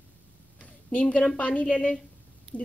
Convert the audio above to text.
नीम गर्म पानी ले लें।